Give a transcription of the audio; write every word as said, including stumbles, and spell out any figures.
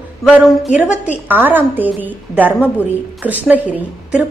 வரும் இருபத்தி ஆறாம் தேதி தர்மபுரி, கிருஷ்ணகிரி,